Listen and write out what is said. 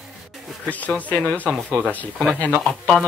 クッション性の良さもそうだし、この辺のアッパーの